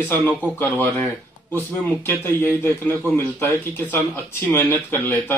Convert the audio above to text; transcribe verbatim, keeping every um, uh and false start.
किसानों को करवा रहे हैं, उसमें मुख्यतः यही देखने को मिलता है कि किसान अच्छी मेहनत कर लेता है।